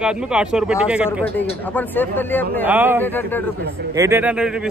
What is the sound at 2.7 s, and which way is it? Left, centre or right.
Speech, centre.